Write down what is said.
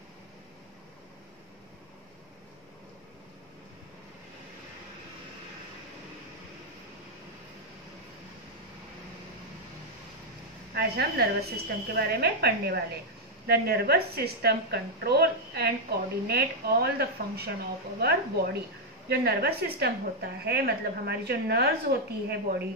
आज हम nervous system के बारे में पढ़ने वाले। The nervous system control and coordinate all the function of our body. जो नर्वस सिस्टम होता है, मतलब हमारी जो नर्व्स होती है बॉडी।